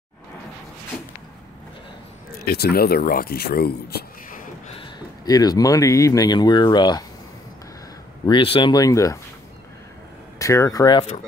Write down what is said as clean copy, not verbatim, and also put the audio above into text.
It's another Rocky's Roads. It is Monday evening and we're reassembling the Terracraft